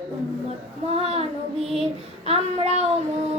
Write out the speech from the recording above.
উম্মত মহানবীর আমরাও।